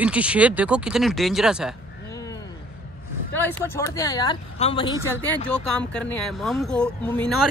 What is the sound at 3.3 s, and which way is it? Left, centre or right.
Speech, centre.